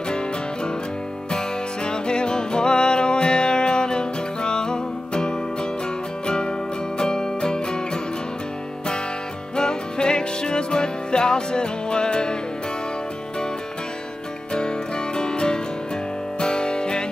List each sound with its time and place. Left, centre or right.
1.9 s music: left
9.6 s music: left
14.5 s music: left